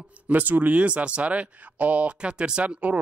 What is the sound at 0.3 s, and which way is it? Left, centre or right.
Speech, right.